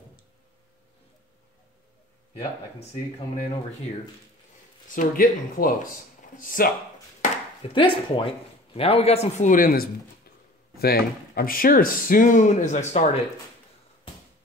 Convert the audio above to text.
Yeah, I can see it coming in over here. So we're getting close. So at this point, now we got some fluid in this thing. I'm sure as soon as I start it,